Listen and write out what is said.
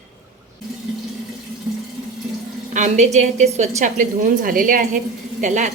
आंबे जे आहेत ते स्वच्छ आपले धुवून झालेले आहेत. त्याला.